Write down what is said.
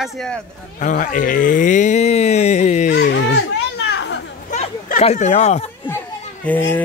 Gracias. Casi te llevaba.